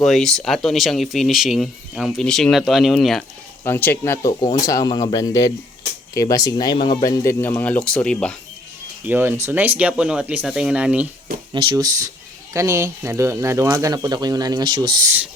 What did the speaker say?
Guys, ato ni siyang i-finishing. Ang finishing na to ani unya, pang check na to kung unsa ang mga branded. Kay basig naay mga branded nga mga luxury ba. Yon. So nice gyapon no, at least natay nga nani nga shoes. Kani nadungagan na pud ako yung nani nga shoes.